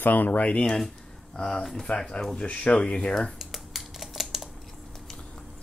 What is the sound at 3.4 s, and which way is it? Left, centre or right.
Typing, centre.